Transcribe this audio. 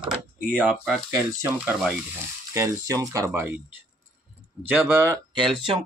ये आपका calcium carbide है, कैल्शियम कार्बाइड। जब कैल्शियम